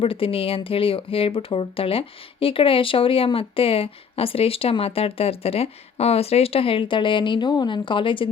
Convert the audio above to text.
ಬಿಡ್ತೀನಿ ಅಂಥೇಳಿ ಹೇಳ್ಬಿಟ್ಟು ಹೊರಡ್ತಾಳೆ. ಈ ಕಡೆ ಶೌರ್ಯ ಮತ್ತು ಶ್ರೇಷ್ಠ ಮಾತಾಡ್ತಾ ಇರ್ತಾರೆ. ಶ್ರೇಷ್ಠ ಹೇಳ್ತಾಳೆ, ನೀನು ನನ್ನ ಕಾಲೇಜಿಂದ.